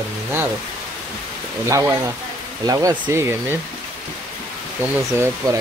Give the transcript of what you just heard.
Terminado. El agua no, el agua sigue, miren cómo se ve por